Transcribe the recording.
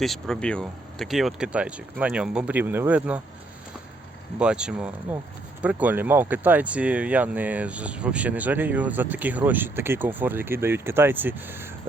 Тисяч пробігу. Такий от китайчик. На ньому бобрів не видно. Бачимо. Ну, прикольний, мав китайці, я взагалі не жалію за такі гроші, такий комфорт, який дають китайці.